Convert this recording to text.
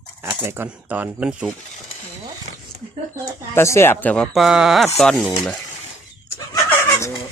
อัดไว้ก่อน ตอนมันสุก แต่แซ่บแต่ว่าป๊าด ตอนหนูนะ